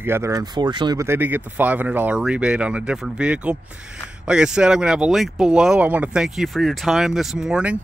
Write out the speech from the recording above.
Together, unfortunately, but they did get the $500 rebate on a different vehicle. Like I said, I'm going to have a link below. I want to thank you for your time this morning.